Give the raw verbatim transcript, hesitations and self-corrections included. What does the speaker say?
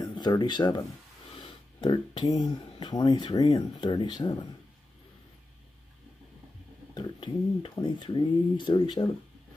And thirty-seven. thirteen, twenty-three, and thirty-seven. thirteen, twenty-three, thirty-seven.